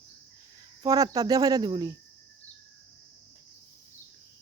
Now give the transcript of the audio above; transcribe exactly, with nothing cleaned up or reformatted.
পরার তা দিয়ে ফাইরা দিবনি।